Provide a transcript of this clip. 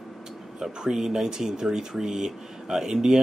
A pre-1933 Indian.